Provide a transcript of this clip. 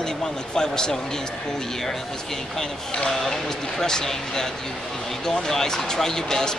Only won like 5 or 7 games the whole year, and it was getting kind of almost depressing that you go on the ice, you try your best.